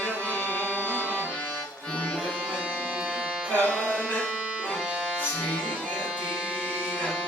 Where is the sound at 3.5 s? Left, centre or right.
Left.